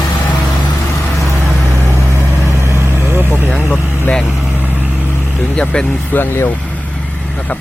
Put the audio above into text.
เออผมยังรถแรง ถึงจะเป็นเฟืองเร็ว นะครับ